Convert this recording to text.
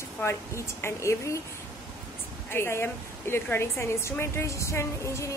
For each and every. As I am electronics and instrumentation engineer.